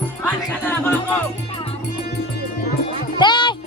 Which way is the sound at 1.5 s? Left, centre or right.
Centre.